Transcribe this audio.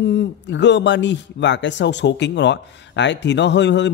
Germany và cái sâu số kính của nó. Đấy thì nó hơi hơi.